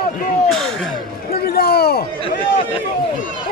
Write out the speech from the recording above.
Rüdiger!